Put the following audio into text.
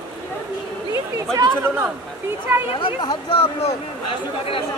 Please पीछे आओ, पीछे लो ना, पीछे आइए प्लीज। हट जाओ आप लोग।